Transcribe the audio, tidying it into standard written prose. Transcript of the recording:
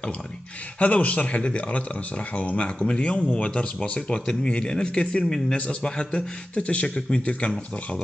الغالي. هذا هو الشرح الذي أردت أن أشرحه معكم اليوم، هو درس بسيط وتنويهي، لأن الكثير من الناس أصبحت تتشكك من تلك النقطة الخضراء.